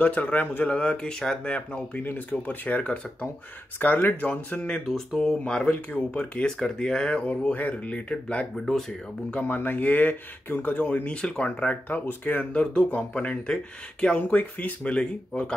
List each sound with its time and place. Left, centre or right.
0.0 s speech: left
3.8 s speech: left
4.8 s speech: centre
5.4 s speech: centre
7.5 s speech: left
8.5 s speech: centre
9.4 s speech: left
12.5 s speech: left
14.2 s speech: left
14.9 s speech: centre